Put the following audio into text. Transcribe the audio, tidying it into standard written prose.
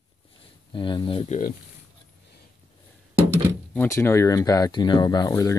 And they're good. Once you know your impact, you know about where they're